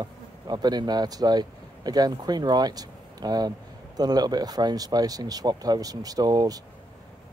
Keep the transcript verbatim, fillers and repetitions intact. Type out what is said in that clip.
I've been in there today. Again, Queen Wright, um, done a little bit of frame spacing, swapped over some stores.